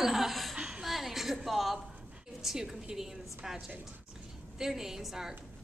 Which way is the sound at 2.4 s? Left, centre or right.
Centre.